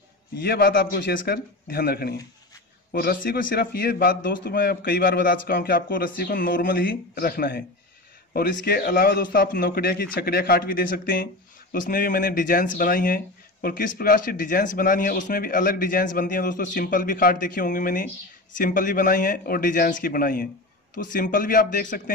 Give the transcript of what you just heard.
ये बात आपको विशेषकर ध्यान रखनी है। और रस्सी को सिर्फ ये बात दोस्तों मैं अब कई बार बता चुका हूँ कि आपको रस्सी को नॉर्मल ही रखना है। और इसके अलावा दोस्तों आप नौकड़िया की छकड़िया खाट भी दे सकते हैं, उसमें भी मैंने डिजाइन्स बनाई हैं। और किस प्रकार की डिजाइन्स बनानी है उसमें भी अलग डिजाइन्स बनती हैं दोस्तों। सिंपल भी खाट देखी होंगी मैंने, सिंपल भी बनाई है और डिजाइन्स की बनाई है, तो सिंपल भी आप देख सकते हैं।